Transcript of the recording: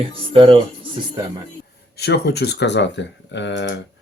Стереосистеми. Що хочу сказати.